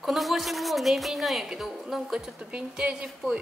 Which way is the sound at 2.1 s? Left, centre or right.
Right.